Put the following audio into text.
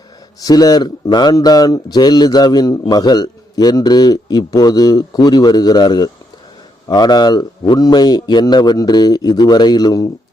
சிலர் நான் தான் ஜெயலலிதாவின் மகள் என்று இப்போது கூறி வருகிறார்கள். ஆனால் உண்மை என்னவென்று இதுவரையிலும்